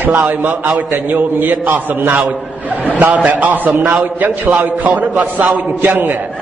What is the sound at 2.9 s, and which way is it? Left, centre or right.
A man's voice, right.